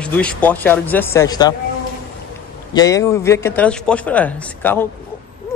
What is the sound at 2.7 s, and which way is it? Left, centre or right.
A man's voice, centre.